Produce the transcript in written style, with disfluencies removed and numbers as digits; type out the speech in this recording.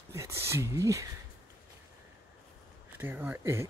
Let's see if there are eggs.